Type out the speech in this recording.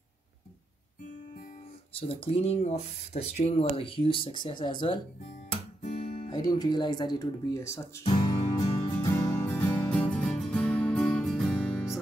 So the cleaning of the string was a huge success as well. I didn't realize that it would be a such